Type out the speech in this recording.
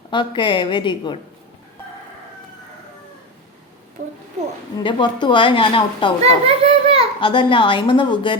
Okay, very good. എന്റെ പുറത്ത് പോയാൽ ഞാൻ ഔട്ടാവും കേട്ടോ. അതല്ല, അയിമന്ന്.